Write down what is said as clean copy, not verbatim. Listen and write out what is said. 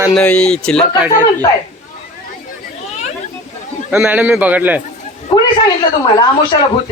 नाही, चिल्लर मग कसं पार्टी. म्हणताय? मॅडम, मी बघितलंय. कुणी सांगितलं तुम्हाला आमोशाला भूत?